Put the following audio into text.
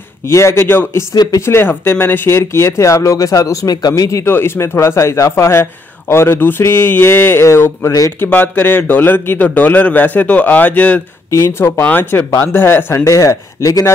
ये है कि जो इससे पिछले हफ्ते मैंने शेयर किए थे आप लोगों के साथ, उसमें कमी थी, तो इसमें थोड़ा सा इजाफा है। और दूसरी ये रेट की बात करें डॉलर की, तो डॉलर वैसे तो आज 305 बंद है, संडे है, लेकिन।